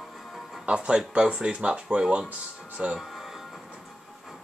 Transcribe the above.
I've played both of these maps probably once, so.